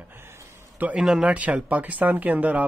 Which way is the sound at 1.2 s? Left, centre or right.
Right.